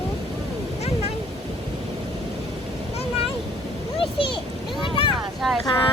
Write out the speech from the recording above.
นั่นไง นั่นไงดูสิดูได้ ใช่ ค่ะ